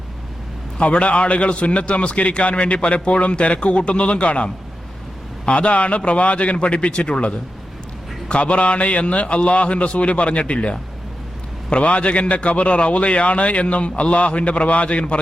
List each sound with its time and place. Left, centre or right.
0.8 s a man's voice: left